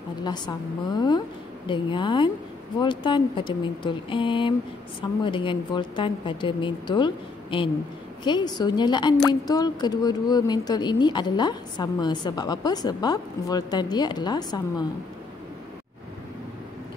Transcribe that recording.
Adalah sama dengan voltan pada mentol M sama dengan voltan pada mentol N. Okey, so nyalaan mentol kedua-dua mentol ini adalah sama. Sebab apa? Sebab voltan dia adalah sama.